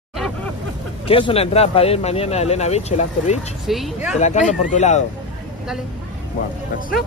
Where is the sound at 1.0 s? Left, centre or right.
Centre.